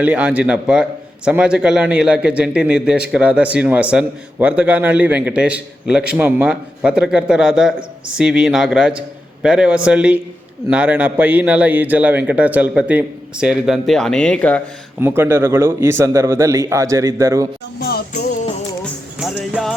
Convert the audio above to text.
ಆಂಜಿನಪ್ಪ, ಸಮಾಜ ಕಲ್ಯಾಣ ಇಲಾಖೆ ಜಂಟಿ ನಿರ್ದೇಶಕರಾದ Srinivasan, ವರ್ಧಗಾನಹಳ್ಳಿ Venkatesh, Lakshmamma, ಪತ್ರಕರ್ತರಾದ CV Nagaraj, Pyare Hosalli Narayanappa, ಈ ನಲ ಈ ಜಲ ವೆಂಕಟಾಚಲಪತಿ ಸೇರಿದಂತೆ ಅನೇಕ ಮುಖಂಡರುಗಳು ಈ ಸಂದರ್ಭದಲ್ಲಿ ಹಾಜರಿದ್ದರು. ಮಾತು ಮರೆಯ.